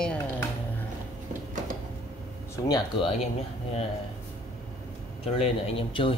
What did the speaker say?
Xuống nhà cửa anh em nhé, cho nó lên là anh em chơi.